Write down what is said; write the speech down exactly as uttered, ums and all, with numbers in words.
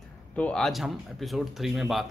तो आज हम एपिसोड थ्री में बात।